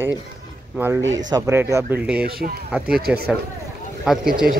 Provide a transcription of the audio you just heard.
మళ్ళీ సపరేట్గా బిల్డ్ చేసి అతికిచ్చేస్తాడు. అతికిచ్చేసి.